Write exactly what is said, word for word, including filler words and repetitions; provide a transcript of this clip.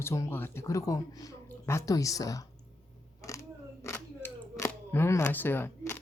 좋은 것 같아요. 그리고 맛도 있어요. 너무 맛있어요.